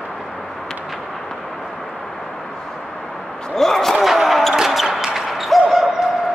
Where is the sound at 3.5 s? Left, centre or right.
Centre.